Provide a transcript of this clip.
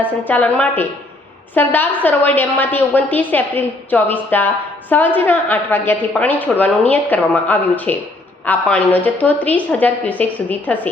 સંચાલન માટે સરદાર સરોવર ડેમમાંથી 29 એપ્રિલ 24ના સાંજના 8 વાગ્યાથી પાણી છોડવાનું નિયત કરવામાં આવ્યું છે. આ પાણીનો જથ્થો 30,000 ક્યુસેક સુધી થશે.